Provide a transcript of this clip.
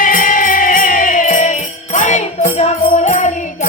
हरी तुझ्या मुरलीच्या.